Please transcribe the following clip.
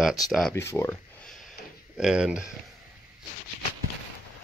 That stop before. And